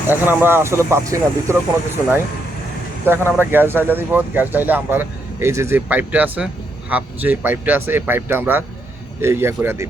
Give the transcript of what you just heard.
এখন আমরা আসলে পাচ্ছি না, ভিতরে কোনো কিছু নাই। তো এখন আমরা গ্যাস ডাইলা দিব। গ্যাস ডাইলে আমরা এই যে পাইপটা আছে, হাফ যে পাইপটা আছে, এই পাইপটা আমরা এই ইয়া করে দিব।